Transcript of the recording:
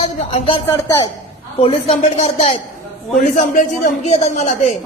अंगावर चढतायत, police complaint करतायत, police कंप्लेंटची धमकी देतात मला ते.